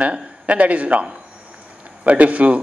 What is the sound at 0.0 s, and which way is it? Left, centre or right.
A man's voice, right.